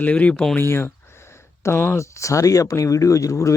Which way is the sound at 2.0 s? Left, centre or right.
Left.